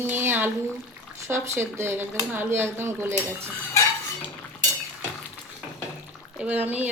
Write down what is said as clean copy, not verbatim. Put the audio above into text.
আলু সব সেদ্ধ হয়ে গেছে। দেখুন আলু একদম গলে গেছে। এবার আমি